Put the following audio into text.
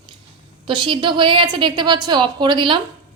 তো সিদ্ধ হয়ে গেছে, দেখতে পাচ্ছ, অফ করে দিলাম।